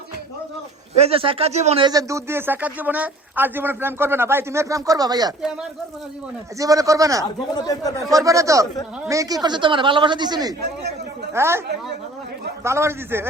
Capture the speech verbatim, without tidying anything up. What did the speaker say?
এই যে শেখার জীবনে, এই যে দুধ দিয়ে শেখার জীবনে আর জীবনে প্রেম করবে না ভাই। তুমি আর প্রেম করবা ভাইয়া? জীবনে করবে না, করবে না তো? মেয়ে কি করছে তোমার? ভালোবাসা দিছে নি? হ্যাঁ, ভালোবাসা দিছে।